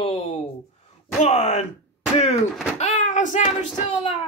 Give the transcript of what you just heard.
1, 2. Oh, Sadler's still alive.